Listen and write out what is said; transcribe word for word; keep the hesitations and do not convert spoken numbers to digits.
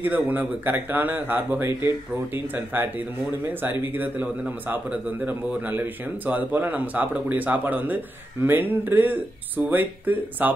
உணவு கரெக்டான carbohydrate, proteins and fat இது மூணுமே சரிவிகிதத்தில் வந்து நம்ம சாப்பிட்றது வந்து ரொம்ப ஒரு நல்ல விஷயம். ஸோ அது போல் நம்ம சாப்பிடக்கூடிய சாப்பாடை வந்து மென்று சுவைத்து சாப்பிட.